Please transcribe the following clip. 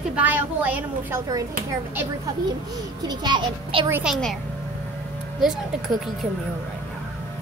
Could buy a whole animal shelter and take care of every puppy and kitty cat and everything there. Listen to Cookie Camille right now.